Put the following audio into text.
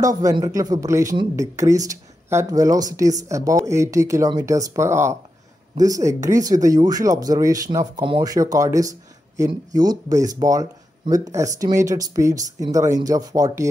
Of ventricular fibrillation decreased at velocities above 80 km per hour. This agrees with the usual observation of commotio cordis in youth baseball with estimated speeds in the range of 48